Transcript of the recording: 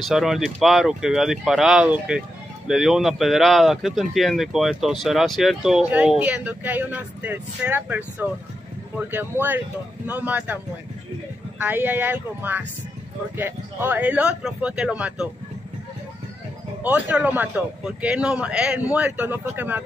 El disparo, que había disparado, que le dio una pedrada. ¿Qué tú entiendes con esto? ¿Será cierto? Yo entiendo que hay una tercera persona, porque muerto no mata muerto. Ahí hay algo más, porque el otro fue que lo mató. Otro lo mató, porque no, el muerto no fue que mató.